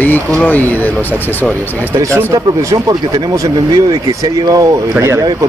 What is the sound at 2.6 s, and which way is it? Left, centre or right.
Speech, right.